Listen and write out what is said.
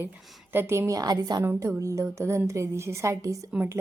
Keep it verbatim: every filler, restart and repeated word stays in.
तर ते मी आधीच आणून ठेवलेलं होतं धनत्रयोदशीसाठीच. म्हटलं.